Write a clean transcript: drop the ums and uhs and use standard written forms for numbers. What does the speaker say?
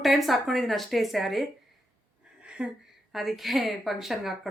Times ಹಾಕ್ಕೊಂಡಿದ್ದೀನಿ ಅಷ್ಟೇ ಸ್ಯಾರಿ, ಅದಕ್ಕೆ ಫಂಕ್ಷನ್ಗೆ ಹಾಕ್ಕೊಂಡು.